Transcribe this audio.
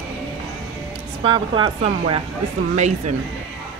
It's 5 o'clock somewhere. It's amazing.